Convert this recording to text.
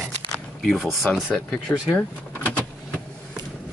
Beautiful sunset pictures here.